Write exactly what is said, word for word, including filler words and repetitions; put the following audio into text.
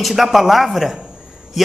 Da palavra. E